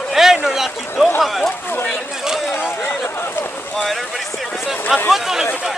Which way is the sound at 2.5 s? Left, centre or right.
Left.